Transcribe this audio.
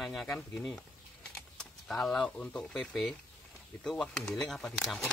Nanyakan begini, kalau untuk PP itu waktu giling apa dicampur?